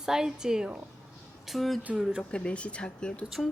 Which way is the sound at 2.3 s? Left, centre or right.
Left.